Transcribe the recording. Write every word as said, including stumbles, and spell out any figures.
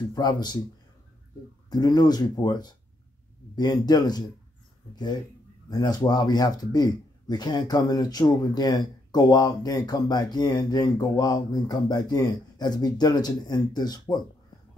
Prophecy through the news reports, being diligent, okay? And that's how we have to be. We can't come in the truth and then go out, then come back in, then go out, then come back in. You have to be diligent in this work.